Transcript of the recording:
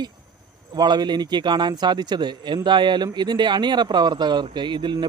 വളവിൽ എനിക്ക് കാണാൻ സാധിച്ചത്. എന്തായാലും ഇതിന്റെ അണിയറ പ്രവർത്തകർക്ക് ഇതിന്